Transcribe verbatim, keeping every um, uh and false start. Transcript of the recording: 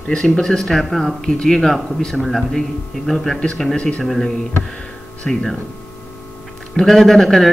तो ये सिंपल से स्टेप है, आप कीजिएगा, आपको भी समझ लग जाएगी, एक दफ़ा प्रैक्टिस करने से ही समझ लगेगी सही तरह। तो कहते हैं।